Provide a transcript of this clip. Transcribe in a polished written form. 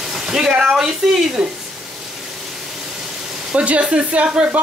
You got all your seasonings, but just in separate bowls.